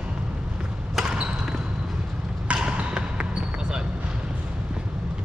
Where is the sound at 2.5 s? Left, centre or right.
Right.